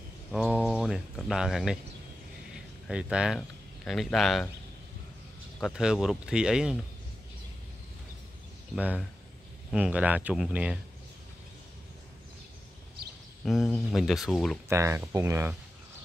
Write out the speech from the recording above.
អូនេះគាត់ដើរខាងនេះហើយតាខាងនេះដើរគាត់ធ្វើវរុពិធីអីបាទក៏ដើរជុំគ្នាមិញទៅសួរលោកតាកំពុង។